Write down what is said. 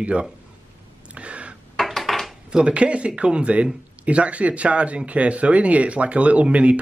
You go. So the case it comes in is actually a charging case. So in here it's like a little mini